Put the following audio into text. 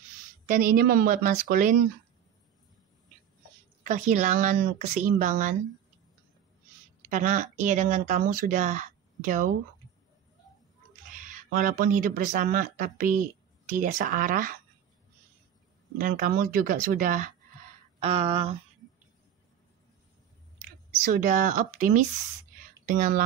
Dan ini membuat maskulin kehilangan keseimbangan karena ia dengan kamu sudah jauh, walaupun hidup bersama tapi tidak searah, dan kamu juga sudah optimis dengan.